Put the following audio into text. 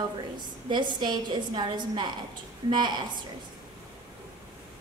Ovaries. This stage is known as metestrus.